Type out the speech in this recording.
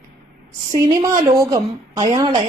cinema ലോകം അയാളെ